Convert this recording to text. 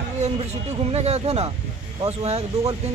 University घूमने गए थे ना, बस वहाँ दो गोल तीन।